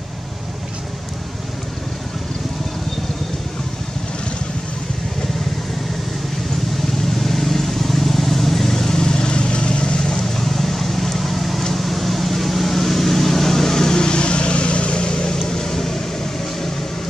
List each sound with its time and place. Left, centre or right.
7.2 s vehicle: centre; by 10.1 s left
10.1 s vehicle: centre